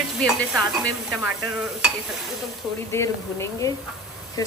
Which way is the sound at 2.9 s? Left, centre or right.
Centre.